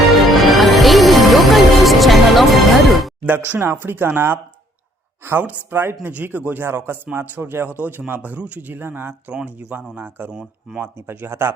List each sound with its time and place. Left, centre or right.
0.1 s music: centre
3.2 s speech: right
9.3 s speech: centre